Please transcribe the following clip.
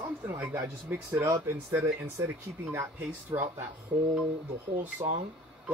Something like that. Just mix it up instead of keeping that pace throughout the whole song.